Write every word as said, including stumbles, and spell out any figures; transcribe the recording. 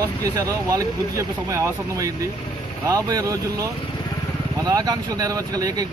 మోసం చేశారో వాళ్ళకి బుద్ధి చెప్పే సమయం ఆసన్నమైంది. రాబోయే రోజుల్లో మన ఆకాంక్షలు నెరవేర్చగల ఏకైక.